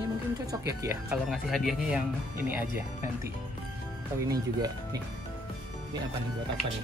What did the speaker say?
Ini mungkin cocok ya Ki ya, kalau ngasih hadiahnya yang ini aja nanti. Kalau ini juga nih. Ini apa nih, buat apa nih?